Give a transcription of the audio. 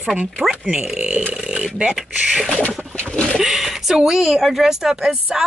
From Britney, bitch. So we are dressed up as